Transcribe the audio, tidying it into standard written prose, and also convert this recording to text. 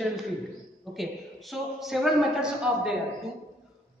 Field. Okay, so several methods are there to.